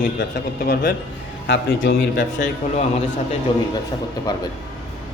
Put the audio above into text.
ব্যবসা করতে পারবেন। আপনি জমির ব্যবসায়িক হলেও আমাদের সাথে জমির ব্যবসা করতে পারবেন।